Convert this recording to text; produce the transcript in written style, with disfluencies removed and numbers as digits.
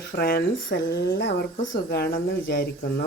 Friends, എല്ലാവർക്കും സുഖമാണെന്ന് വിചാരിക്കുന്നു.